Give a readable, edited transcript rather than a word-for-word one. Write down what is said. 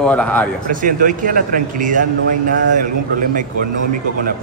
Las áreas. Presidente, hoy queda la tranquilidad, no hay nada de algún problema económico con la